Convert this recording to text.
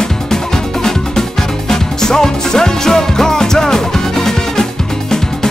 South Central Cartel.